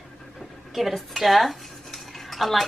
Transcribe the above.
Give it a stir. And like